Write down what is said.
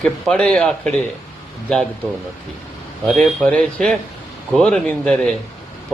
કે પડે આખડે જાગતો નથી. હરે ફરે છે ઘોર નિંદરે.